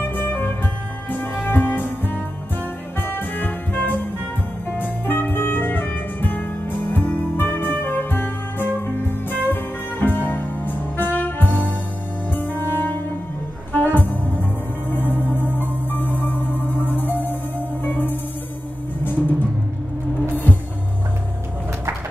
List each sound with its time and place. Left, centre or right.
0.0 s music: left